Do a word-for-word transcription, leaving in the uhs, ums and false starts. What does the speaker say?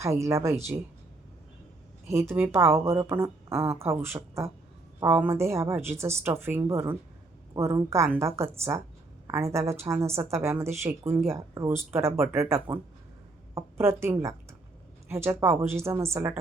खायला पाहिजे. हे तुम्ही पावाबरोबर पण खाऊ शकता. पावामध्ये ह्या भाजीचं स्टफिंग भरून वरून कांदा कच्चा आणि त्याला छान असं तव्यामध्ये शेकून घ्या, रोस्ट करा बटर टाकून, अप्रतिम लागतं. ह्याच्यात पावभाजीचा मसाला टाक.